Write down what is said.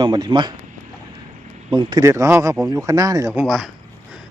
น้องบัดนี้มา เบิ่งทีเด็ดของเฮาครับผมอยู่ข้างหน้านี่แหละผมว่า